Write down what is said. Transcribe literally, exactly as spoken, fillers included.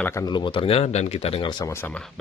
Nyalakan dulu motornya dan kita dengar sama-sama.